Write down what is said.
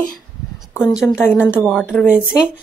కొంచెం తగినంత వాటర్ వేసి.